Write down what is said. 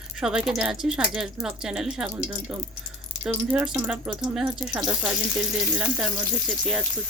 সবাইকে জানাচ্ছি সাজিয়াস ব্লগ চ্যানেলে স্বাগত। তো ভিউয়ার্স, আমরা প্রথমে হচ্ছে সাদা সয়াবিন তেল দিয়ে দিলাম, তার মধ্যে হচ্ছে পেঁয়াজ কুচি।